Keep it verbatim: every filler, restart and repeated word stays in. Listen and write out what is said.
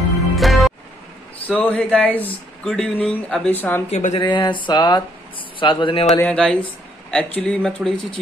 So hey guys, good evening. अभी शाम के बज रहे हैं सात सात बजने वाले हैं गाइस। एक्चुअली मैं थोड़ी सी।